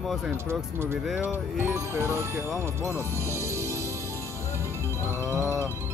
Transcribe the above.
En el próximo video y espero que vamos, monos.